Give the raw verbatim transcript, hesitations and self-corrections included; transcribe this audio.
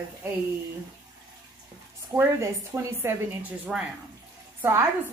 A square that's twenty-seven inches round. So I just